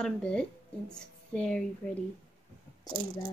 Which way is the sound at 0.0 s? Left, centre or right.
Centre.